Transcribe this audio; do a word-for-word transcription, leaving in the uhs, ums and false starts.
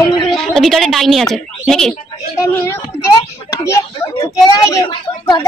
তো ভিতরে ডাইনি আছে নাকি? দিয়ে দিয়ে।